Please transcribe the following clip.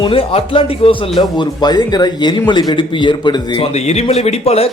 3 Atlantic ஓசன்ல ஒரு பயங்கர எரிமலை வெடிப்பு ஏற்படுது. அந்த எரிமலை வெடிப்பால